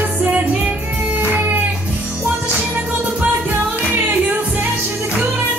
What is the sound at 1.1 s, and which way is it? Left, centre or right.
Music, right.